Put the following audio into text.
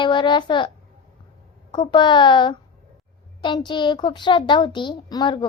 वर असं खूप त्यांची खूप श्रद्धा होती.